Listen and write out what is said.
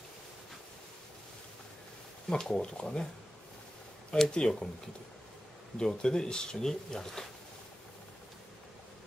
まあこうとかね、あえて横向きで両手で一緒にやると。